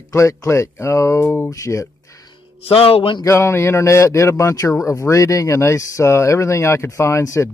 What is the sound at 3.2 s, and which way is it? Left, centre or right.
Speech, left.